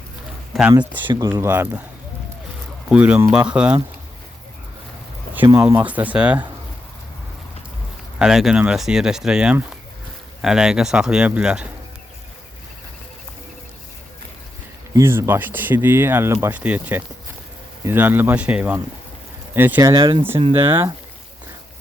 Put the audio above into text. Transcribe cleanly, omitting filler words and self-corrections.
Təmiz dişi quzulardır. Buyurun, baxın. Kim almaq istəsə əlaqə nömrəsi yerləşdirəcəm. Əlaqə saxlaya bilər. 100 baş dişidir, 50 baş da erkəkdir. 150 baş heyvandır. Erkəklərin içində.